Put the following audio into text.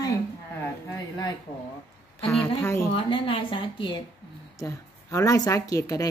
ผ้าไทยลายขอ อันนี้ลายขอและลายสาเกต จ้ะ เอาลายสาเกตก็ได้